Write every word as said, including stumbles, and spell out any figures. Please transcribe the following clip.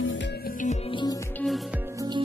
(no speech)